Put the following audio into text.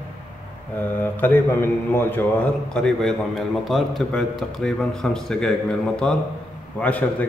قريبة من مول جواهر، قريبة أيضا من المطار، تبعد تقريبا 5 دقائق من المطار و10 دقائق.